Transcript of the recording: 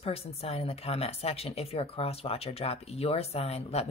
Person sign in the comment section. If you're a crosswatcher, drop your sign. Let me